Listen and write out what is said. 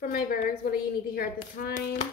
For my Virgs, what do you need to hear at this time?